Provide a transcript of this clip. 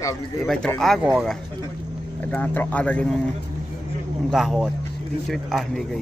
Ele vai trocar agora. Vai dar uma trocada ali num garrote. 28 armeiras aí.